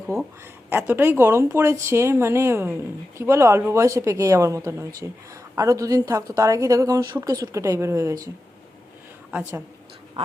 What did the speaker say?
দেখো এতটাই গরম পড়েছে, মানে কি বলো, অল্প বয়সে পেকে যাওয়ার মতন হয়েছে। আরও দুদিন থাকতো, তার আগেই দেখো কেমন সুটকে সুটকে টাইপের হয়ে গেছে। আচ্ছা।